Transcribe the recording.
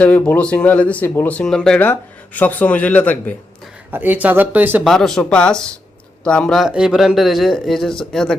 আমি ব্লু সিগন্যালে দিছি, ব্লু সিগন্যালটা এটা সবসময় জ্বলে থাকবে। আর এই চার্জারটা হচ্ছে 1205। তো আমরা এই ব্র্যান্ডের এই যে।